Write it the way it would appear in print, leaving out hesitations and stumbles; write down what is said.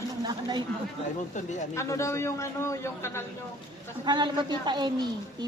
Nanay mo. Ano daw yung ano, yung kanal nyo? Ang kanal ko, Tita Emmy.